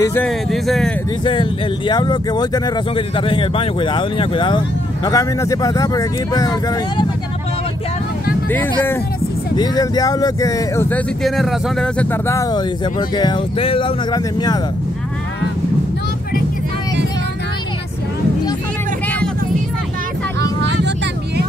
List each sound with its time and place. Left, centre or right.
0.0 s speech: centre
1.2 s speech: left
8.5 s speech: centre
11.2 s speech: centre
20.6 s vehicle: right